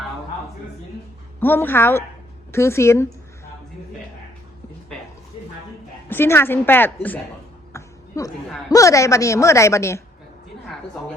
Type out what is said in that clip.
ห่มขาวถือศีล ศีล 5 ศีล 8 มื้อใดบัดนี้ มื้อใดบัดนี้ ทั้งสองอย่